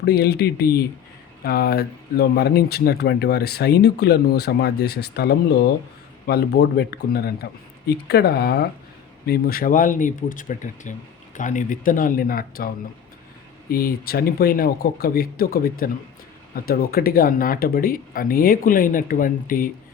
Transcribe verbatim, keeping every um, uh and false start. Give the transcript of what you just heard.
ఇప్పుడు ఎల్టీటీ లో మరణించినటువంటి వారి సైనికులను సమాధి చేసే స్థలంలో వాళ్ళు బోర్డు పెట్టుకున్నారంట. ఇక్కడ మేము శవాల్ని పూడ్చిపెట్టట్లేము, కానీ విత్తనాల్ని నాటుతూ ఉన్నాం. ఈ చనిపోయిన ఒక్కొక్క వ్యక్తి ఒక విత్తనం, అతడు ఒకటిగా నాటబడి అనేకులైనటువంటి.